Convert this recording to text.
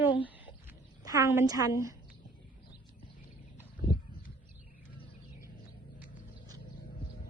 ลง ทางมันชัน